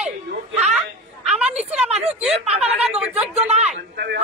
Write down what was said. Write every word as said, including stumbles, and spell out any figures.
হা? আমাৰ নিচিনা মানুহ কি পাব লগা যোগ্য নাই?